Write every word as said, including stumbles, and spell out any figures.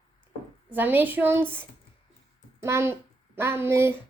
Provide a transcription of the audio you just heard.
Za miesiąc mam, mamy.